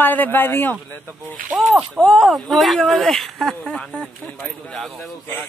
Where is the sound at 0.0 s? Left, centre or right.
Left.